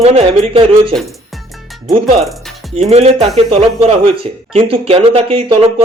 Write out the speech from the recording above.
বর্তমানে আমেরিকায় রয়েছেন। বুধবার ইমেলে তাকে তলব করা হয়েছে, কিন্তু কেন তাকে এই তলব করা